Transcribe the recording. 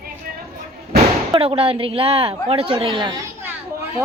போடக்கூடாதுன்றீங்களா? போட சொல்கிறீங்களா?